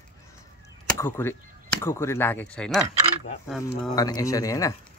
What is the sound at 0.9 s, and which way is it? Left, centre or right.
Speech, centre.